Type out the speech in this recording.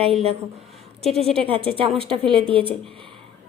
দেখো চেটে চেটে খাচ্ছে, চামচটা ফেলে দিয়েছে।